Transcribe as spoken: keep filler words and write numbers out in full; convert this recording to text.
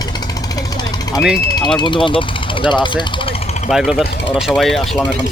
আমি, আমার বন্ধু বান্ধব যারা আছে, ভাই ব্রাদার, ওরা সবাই আসলাম এখন।